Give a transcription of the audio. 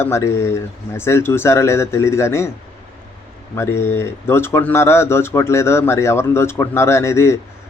మరి మెసేజ్ చూసారో లేదో తెలియదు కానీ మరి దోచుకుంటున్నారో దోచుకోవట్లేదో, మరి ఎవరిని దోచుకుంటున్నారో అనేది.